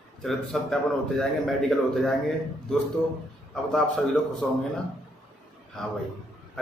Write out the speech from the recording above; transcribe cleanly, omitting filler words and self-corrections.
चरित्र सत्यापन होते जाएंगे, मेडिकल होते जाएंगे। दोस्तों अब तो आप सभी लोग खुश होंगे ना? हाँ भाई।